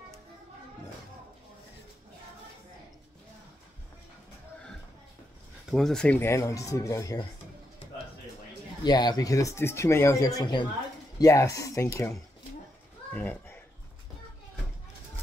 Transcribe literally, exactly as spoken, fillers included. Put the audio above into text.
The ones that say land on, just leave it out here. Yeah, because it's, there's too many out there for him. Yes, thank you. Yeah.